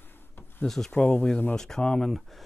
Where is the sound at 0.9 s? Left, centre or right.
Left.